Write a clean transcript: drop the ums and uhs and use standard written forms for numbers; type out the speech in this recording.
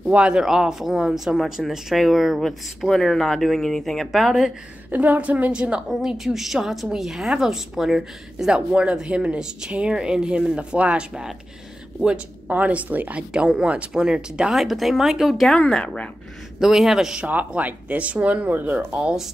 Why they're off alone so much in this trailer with Splinter not doing anything about it. And not to mention the only two shots we have of Splinter is that one of him in his chair and him in the flashback. Which, honestly, I don't want Splinter to die, but they might go down that route. Then we have a shot like this one where they're all